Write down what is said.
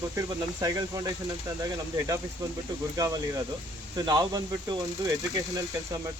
ಗೊತ್ತಿರ್ಬೋದು, ನಮ್ಮ ಸೈಗಲ್ ಫೌಂಡೇಶನ್ ಅಂತ ಅಂದಾಗ ನಮ್ದು ಹೆಡ್ ಆಫೀಸ್ ಬಂದ್ಬಿಟ್ಟು ಗುರ್ಗಾವಲ್ಲಿ ಇರೋದು. ಸೊ ನಾವು ಬಂದ್ಬಿಟ್ಟು ಒಂದು ಎಜುಕೇಷನಲ್ ಕೆಲಸ ಮಾಡ್ತೀವಿ.